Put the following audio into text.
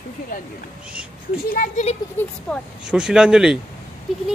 Sushilanjali picnic spot. Sushilanjali. Picnic.